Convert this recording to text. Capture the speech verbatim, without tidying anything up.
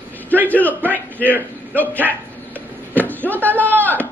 Straight to the bank here. No cap. Shoot the Lord.